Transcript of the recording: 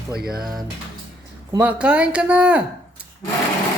Ayan. Kumakain ka na!